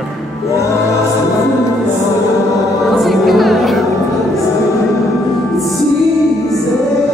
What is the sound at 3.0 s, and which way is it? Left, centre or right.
Music, centre.